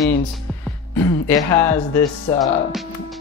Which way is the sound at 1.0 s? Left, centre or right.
Centre.